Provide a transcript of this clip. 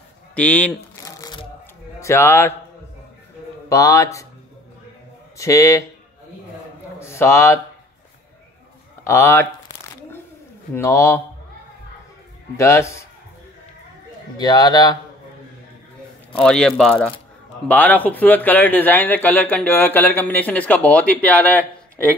3, 4, 5, 6, 7, 8, 9, 10, 11 और ये 12। 12 खूबसूरत कलर डिज़ाइन है। कलर कम्बिनेशन इसका बहुत ही प्यारा है। एक।